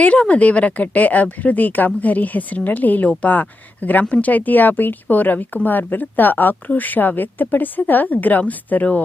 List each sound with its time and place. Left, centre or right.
0.0 s speech: left